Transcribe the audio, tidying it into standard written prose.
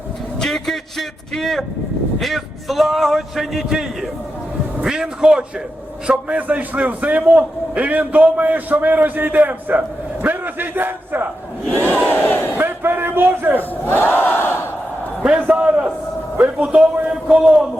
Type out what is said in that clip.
Тільки чіткі і злагоджені дії. Він хоче, щоб ми зайшли в зиму, і він думає, що ми розійдемося. Ми розійдемося? Ні! Ми переможемо! Ми зараз вибудовуємо колону.